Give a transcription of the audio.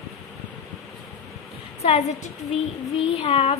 So as it we have